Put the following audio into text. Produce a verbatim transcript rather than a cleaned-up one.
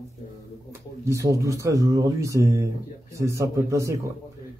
dix, onze, douze, treize aujourd'hui, c'est simple placé, quoi.